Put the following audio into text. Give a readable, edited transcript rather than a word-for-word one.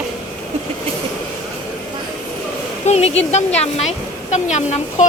พรุ่งนี้กินต้มยำไหม ต้มยำน้ำข้น